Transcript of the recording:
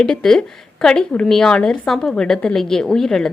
அடுத்து கடை உரிமையாளர் சம்பவ இடத்திலேயே உயிரிழந்தார்.